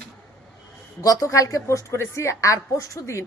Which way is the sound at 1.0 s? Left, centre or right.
Left.